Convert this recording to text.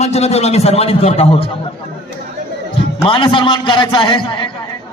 चिन्ह देऊन आम्ही सन्मानित करत आहोत. मान सन्मान करायचा आहे.